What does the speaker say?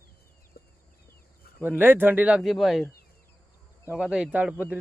पण लय थंडी लागते बाहेर. बघा आता ही ताडपत्री.